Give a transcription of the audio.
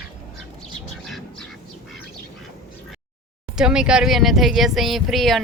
જમી કરવી અને થઈ ગયા છે અહીં ફ્રી. અને